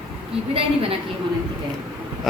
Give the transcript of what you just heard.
কি বিদায় নিবে নাকি এখন থেকে?